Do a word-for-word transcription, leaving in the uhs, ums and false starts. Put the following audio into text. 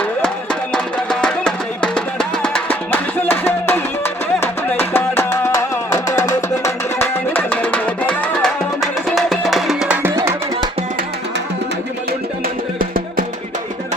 మంత్రగాడు మసైపోతాడా? మనుషుల చేతుల్లోనే హతుడైతాడా? మంత్రగాడు మసైపోతాడా? మనుషుల చేతుల్లోనే మహిమలుంట మంత్రగత్తె బూడిదైతదా?